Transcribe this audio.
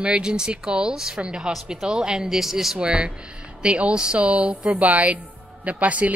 Emergency calls from the hospital, and this is where they also provide the facility.